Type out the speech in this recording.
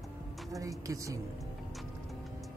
আর এই কেচিং।